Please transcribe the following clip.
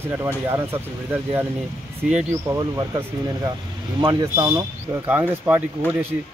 ఇచ్చినటువంటి yarn subsidy విడుదల చేయాలని CITU power workers యూనియన్గా demand చేస్తా ఉన్నాం. కాంగ్రెస్ పార్టీకి ఓటేసి.